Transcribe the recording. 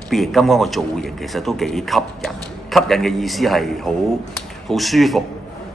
變形金剛個造型其實都幾吸引，吸引嘅意思係好好舒服。